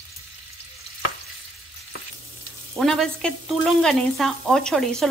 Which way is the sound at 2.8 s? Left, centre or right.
Centre.